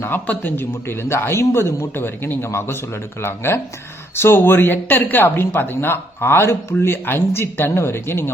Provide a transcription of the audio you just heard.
45 மூட்டையிலேருந்து 50 மூட்டை வரைக்கும் நீங்கள் மகசூல் எடுக்கலாங்க. ஸோ ஒரு ஹெக்டருக்கு அப்படின்னு பார்த்தீங்கன்னா 6.5 டன் வரைக்கும் நீங்கள்